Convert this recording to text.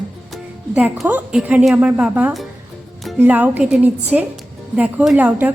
দেখো এখানে আমার বাবা লাউ কেটে নিচ্ছে। দেখো লাউটা।